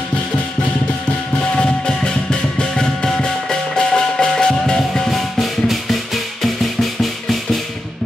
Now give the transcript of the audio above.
(no speech)